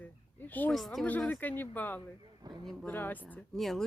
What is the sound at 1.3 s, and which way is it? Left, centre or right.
Speech, left.